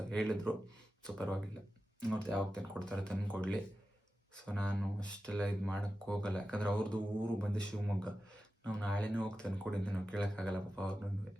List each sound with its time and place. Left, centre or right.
0.1 s speech: centre